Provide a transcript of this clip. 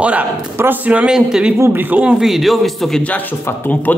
Ora, prossimamente vi pubblico un video, visto che già ci ho fatto un po'